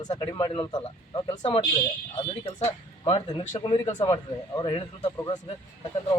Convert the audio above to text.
ಕೆಲಸ ಕಡಿಮೆ ಮಾಡಿನ ಅಂತಲ್ಲ, ನಾವು ಕೆಲಸ ಮಾಡ್ತಿದ್ದೇವೆ. ಆಲ್ರೆಡಿ ಕೆಲಸ ಮಾಡ್ತೇವೆ, ನಿರೀಕ್ಷೆಗೂ ಮೀರಿ ಕೆಲಸ ಮಾಡ್ತಿದ್ದೇವೆ. ಅವರು ಹೇಳಿದಂಥ ಪ್ರೋಗ್ರೆಸ್ಗೆ ತಕ್ಕಂತೆ.